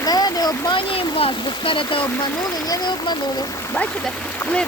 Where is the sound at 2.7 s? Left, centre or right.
Left.